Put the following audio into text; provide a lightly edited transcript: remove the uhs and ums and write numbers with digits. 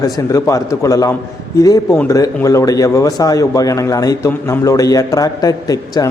சென்று பார்த்து கொள்ளலாம். இதே போன்று உங்களுடைய விவசாய உபகரணங்கள் அனைத்தும் நம்மளுடைய டிராக்டர் டெக்.